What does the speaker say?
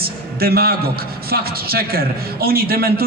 Demagog, fact-checker. Oni dementują.